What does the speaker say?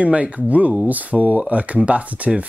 You make rules for a combative